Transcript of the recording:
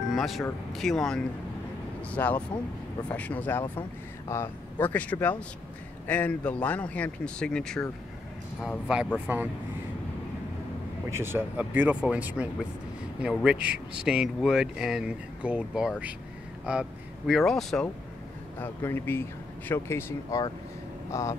Musser Kelon xylophone, professional xylophone, orchestra bells, and the Lionel Hampton signature vibraphone, which is a beautiful instrument with, you know, rich stained wood and gold bars. We are also going to be showcasing our